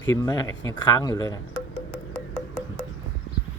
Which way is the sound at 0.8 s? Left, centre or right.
Centre.